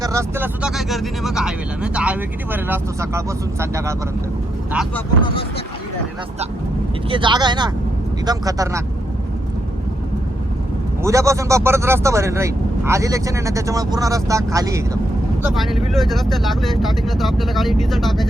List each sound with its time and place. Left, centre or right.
0.0 s speech: centre
5.2 s speech: centre
7.1 s speech: centre
11.0 s speech: centre